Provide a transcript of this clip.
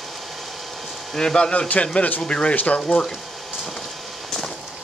And in about another 10 minutes, we'll be ready to start working.